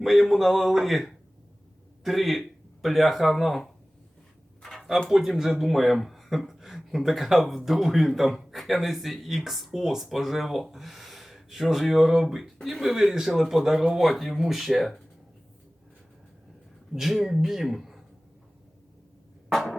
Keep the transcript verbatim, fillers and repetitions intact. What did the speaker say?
Ми йому налили три пляхана, а потім вже думаємо, така вдруг він там Hennessy X O споживав. Що ж його робить? І ми вирішили подарувати йому ще Jim Beam.